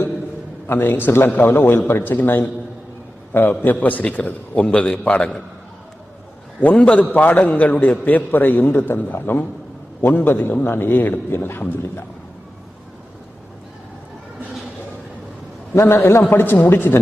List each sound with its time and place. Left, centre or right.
0.7 s a man's voice: left; by 5.3 s centre
6.6 s a man's voice: left
15.7 s a man's voice: left